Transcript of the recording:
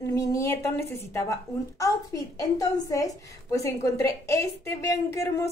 Mi nieto necesitaba un outfit, entonces pues encontré este, vean qué hermoso.